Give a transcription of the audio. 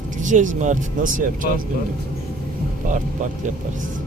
Gideceğiz mi artık, nasıl yapacağız Part bilmiyorum. Part part yaparız.